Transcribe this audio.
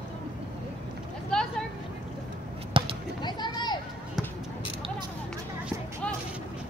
Let's go, sir. Bye, sir.